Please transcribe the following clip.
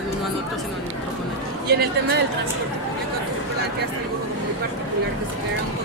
El uno al otro, sino el otro con el otro. Y en el tema del transporte público, tú planteaste algo muy particular, que se creara un